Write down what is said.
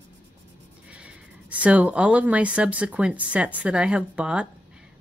So all of my subsequent sets that I have bought,